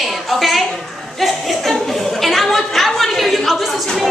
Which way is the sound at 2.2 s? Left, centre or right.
Centre.